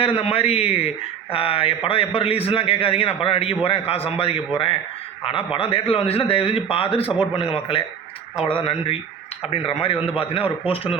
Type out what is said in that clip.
இந்த மாதிரி படம் எப்போ ரிலீஸ்லாம் கேட்காதீங்க, நான் படம் நடிக்க போகிறேன், காசு சம்பாதிக்க போகிறேன். ஆனால் படம் தேட்டரில் வந்துச்சுன்னா தயவு செஞ்சு பார்த்துட்டு சப்போர்ட் பண்ணுங்கள் மக்களே, அவ்வளோதான், நன்றி அப்படின்ற மாதிரி வந்து பார்த்தீங்கன்னா ஒரு போஸ்ட் வந்து.